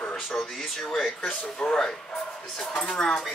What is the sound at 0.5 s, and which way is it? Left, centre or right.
Speech, centre.